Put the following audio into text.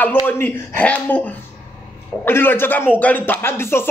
Polony, ham, dilo tše ka moka, ditamati soso.